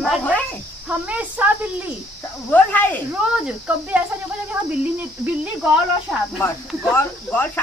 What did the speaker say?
हमेशा बिल्ली। रोज है। रोज, कभी ऐसा नहीं होगा जब यहाँ बिल्ली नहीं, बिल्ली, गौल और सांप। बस गौल।